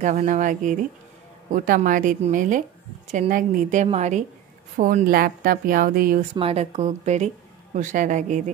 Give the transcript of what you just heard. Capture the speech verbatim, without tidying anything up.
ಗಮನವಾಗಿರಿ. ಊಟ ಮಾಡಿದ ಮೇಲೆ ಚೆನ್ನಾಗಿ ನಿದ್ದೆ ಮಾಡಿ. ಫೋನ್, ಲ್ಯಾಪ್ಟಾಪ್ ಯಾವುದೇ ಯೂಸ್ ಮಾಡೋಕ್ಕೆ ಹೋಗಬೇಡಿ. ಹುಷಾರಾಗಿರಿ.